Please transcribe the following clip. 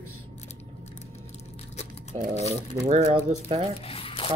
The rare out of this pack.